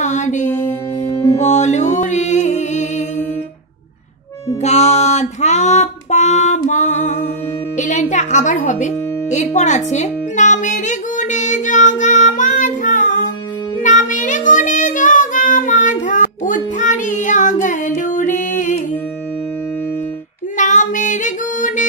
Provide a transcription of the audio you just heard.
রে বলো রে। গা ধা পা মা, এই লাইনটা আবার হবে। এরপর আছে নামের গুণে জগা মাধা, নামের গুণে জগা মাধা উদ্ধারিয়া গেল রে, নামের গুণে।